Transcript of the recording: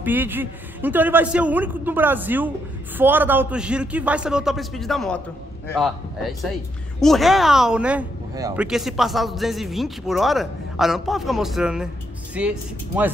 Speed. Então ele vai ser o único do Brasil, fora da Autogiro, que vai saber o top speed da moto. Ah, é isso aí. O real, né? O real. Porque se passar os 220 por hora, ah, não pode ficar mostrando, né? Um